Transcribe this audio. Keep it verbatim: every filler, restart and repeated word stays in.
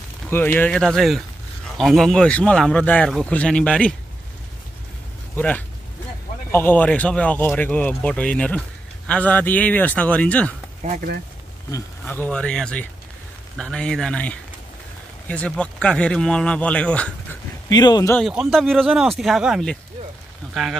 यो यता चाहिँ हङकङको स्मल हाम्रो दाइहरूको खुर्सानी बारी पुरा अकबरे, सबै अकबरेको बोट हो यिनीहरू। आज राति यही व्यवस्था गरिन्छ। काँक्रा अकबरे यहाँ चाहिँ दानै दानै। यो चाहिँ पक्का फेरि मलमा पलेको पिरो हुन्छ। यो कम्ता पिरो छैन, अस्ति खाएको हामीले काँक्रा।